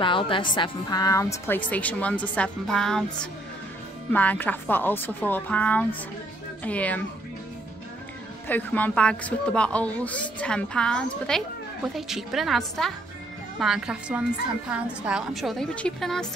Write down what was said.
Well, they're £7. PlayStation ones are £7. Minecraft bottles for £4. Pokemon bags with the bottles, £10. Were they cheaper in Asda? Minecraft ones, £10 as well. I'm sure they were cheaper in Asda.